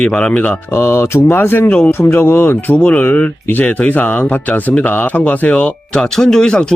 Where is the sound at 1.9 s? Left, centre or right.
Left.